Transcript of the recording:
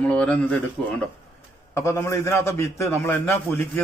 നമ്മൾ ഓരോന്നിത് എടുക്കുക കണ്ടോ. അപ്പൊ നമ്മൾ ഇതിനകത്തെ വിത്ത് നമ്മൾ എന്നാ കുലുക്കി.